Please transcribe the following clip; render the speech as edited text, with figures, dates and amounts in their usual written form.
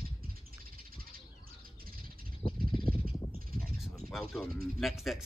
Excellent, well done. Next exercise.